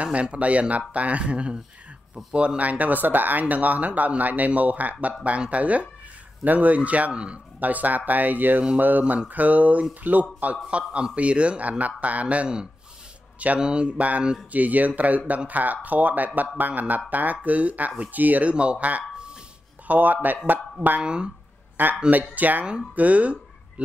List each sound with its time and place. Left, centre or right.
0.0 s speech: right
10.7 s a man's voice: right
13.6 s speech: right
18.5 s a man's voice: right
19.9 s speech: right
21.0 s a man's voice: right
21.8 s speech: right